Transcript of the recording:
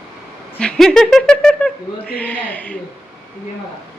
तू बोलते मी नाही, तू घे मला.